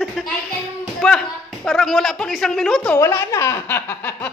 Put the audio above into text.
Kahit anong Pa, parang wala pang isang minuto, wala na.